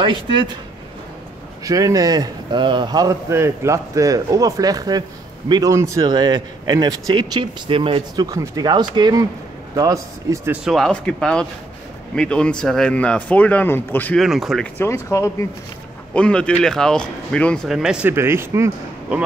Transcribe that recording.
Leuchtet. Schöne, harte, glatte Oberfläche mit unseren NFC-Chips, die wir jetzt zukünftig ausgeben. Das ist es so aufgebaut mit unseren Foldern und Broschüren und Kollektionskarten und natürlich auch mit unseren Messeberichten.